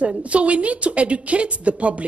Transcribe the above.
So we need to educate the public.